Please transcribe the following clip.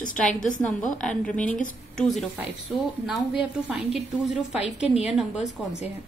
Strike this number and remaining is 205. So now we have to find कि 205 के near numbers कौन से हैं।